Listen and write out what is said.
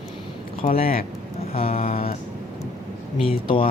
ข้อแรกมีตัว